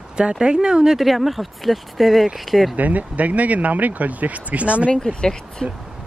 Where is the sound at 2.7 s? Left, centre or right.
Right.